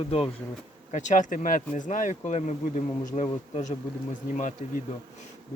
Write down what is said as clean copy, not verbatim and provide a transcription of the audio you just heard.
Продовжили. Качати мед не знаю, коли ми будемо, можливо, теж будемо знімати відео.